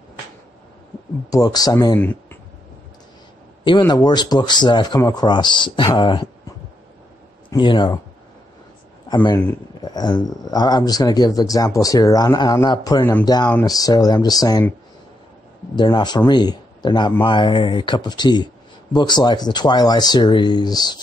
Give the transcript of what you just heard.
Books, I mean, even the worst books that I've come across, you know, I mean, I'm just going to give examples here. I'm not putting them down necessarily. I'm just saying they're not for me. They're not my cup of tea. Books like the Twilight series,